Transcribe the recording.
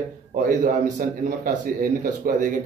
Oo iyadoo aaminsan in markaasi ay ninkaas ku adeegan.